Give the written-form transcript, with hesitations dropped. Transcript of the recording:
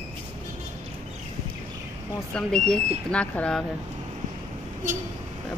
मौसम देखिए कितना ख़राब है।